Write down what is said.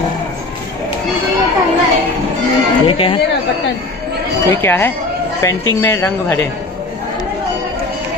ये क्या है? ये क्या है? पेंटिंग में रंग भरे।